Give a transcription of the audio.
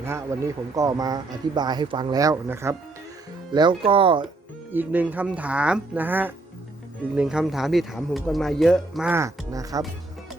นะฮะวันนี้ผมก็มาอธิบายให้ฟังแล้วนะครับ แล้วก็อีกหนึ่งคำถามนะฮะ อีกหนึ่งคำถามที่ถามผมกันมาเยอะมากนะครับ